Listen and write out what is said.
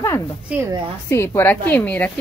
Sí, ¿verdad? Sí, por aquí, mira, aquí.